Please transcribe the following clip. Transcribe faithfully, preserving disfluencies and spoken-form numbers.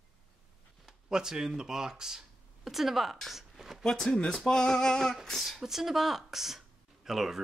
What's in the box? What's in the box? What's in this box? What's in the box? Hello, everyone.